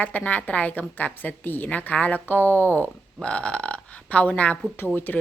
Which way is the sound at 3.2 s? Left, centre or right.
Centre.